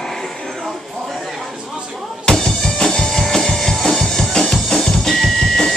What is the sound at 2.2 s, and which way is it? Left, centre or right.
Music, centre.